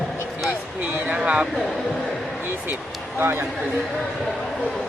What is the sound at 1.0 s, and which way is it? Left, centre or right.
Speech, right.